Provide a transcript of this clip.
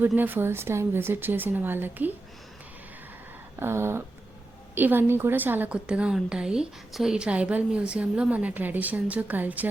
First time visit చేసిన వాళ్ళకి ఇవన్నీ కూడా చాలా కొత్తగా ఉంటాయి. సో ఈ ట్రైబల్ మ్యూజియంలో మన ట్రెడిషన్స్, కల్చర్.